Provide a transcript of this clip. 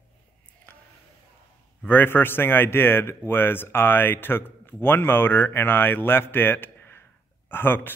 Very first thing I did was I took one motor and I left it hooked